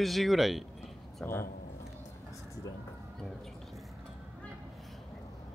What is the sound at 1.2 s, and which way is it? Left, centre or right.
Speech, left.